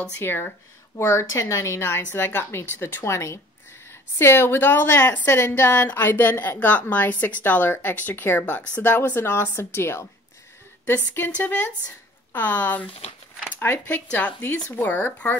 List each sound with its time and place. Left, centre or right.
0.2 s a woman's voice: left
11.1 s a woman's voice: left